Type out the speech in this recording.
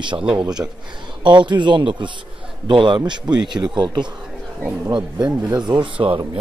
İnşallah olacak. 619 dolarmış bu ikili koltuk. Oğlum buna ben bile zor sığarım ya.